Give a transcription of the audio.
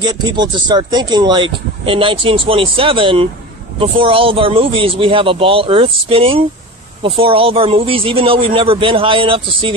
Get people to start thinking like in 1927, before all of our movies, we have a ball Earth spinning before all of our movies, even though we've never been high enough to see the